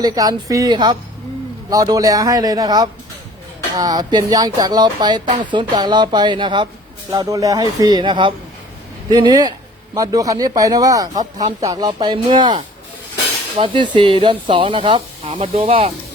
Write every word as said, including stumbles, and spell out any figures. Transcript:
ริการฟรีครับ เราดูแลให้เลยนะครับ อ่าเปลี่ยนยางจากเราไปตั้งศูนย์จากเราไปนะครับ เราดูแลให้ฟรีนะครับ ทีนี้มาดูคันนี้ไปนะว่าเขาทำจากเราไปเมื่อ วันที่ สี่ เดือน สอง นะครับอ่ามาดูว่า